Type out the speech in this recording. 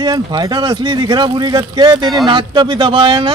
Fighter असली दिख रहा बुरी गत के, तेरी नाक का भी दबाया ना।